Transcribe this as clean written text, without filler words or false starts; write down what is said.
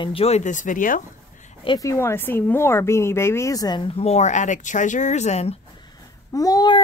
Enjoyed this video. If you want to see more Beanie Babies and more Attic Treasures and more